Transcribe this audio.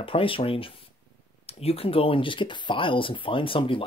Price range, you can go and just get the files and find somebody.